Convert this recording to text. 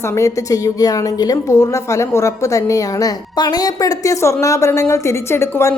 സമയത്ത് ചെയ്യുകയാണെങ്കിലും പൂർണ്ണ ഫലം ഉറപ്പ് തന്നെയാണ്. പണയപ്പെടുത്തിയ സ്വർണ്ണാഭരണങ്ങൾ തിരിച്ചെടുക്കുവാൻ